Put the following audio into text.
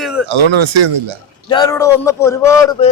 അതുകൊണ്ട് മിസ് ചെയ്യുന്നില്ല. ഞാനിവിടെ വന്നപ്പോ ഒരുപാട്.